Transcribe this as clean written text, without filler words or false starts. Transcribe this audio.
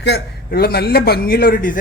ഉള്ള നല്ല ഭംഗിയുള്ള ഒരു ഡിസൈൻ.